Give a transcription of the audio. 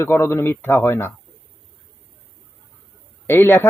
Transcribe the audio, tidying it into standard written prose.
কোনোদিন মিথ্যা হয় না। এই লেখা।